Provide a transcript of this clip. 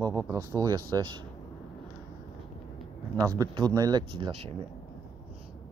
Bo po prostu jesteś na zbyt trudnej lekcji dla siebie.